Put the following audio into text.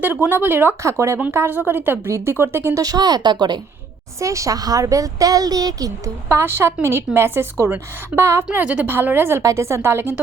গুণাবলী রক্ষা করে এবং কার্যকারিতা বৃদ্ধি করতে কিন্তু সহায়তা করে। সেসা হার্বেল তেল দিয়ে কিন্তু 5-7 মিনিট ম্যাসেজ করুন, বা আপনারা যদি ভালো রেজাল্ট পাইতে চান তাহলে কিন্তু।